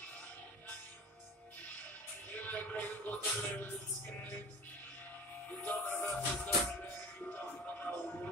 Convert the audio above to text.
You talking about those dirty lady, you talking about.